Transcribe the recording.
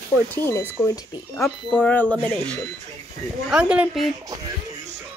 14 is going to be up for elimination. I'm gonna be.